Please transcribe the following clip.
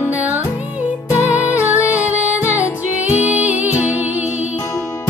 Now ain't that living the dream?